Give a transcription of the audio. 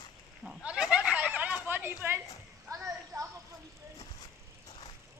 Anna von die brennt. Anna ist auch von die brennt.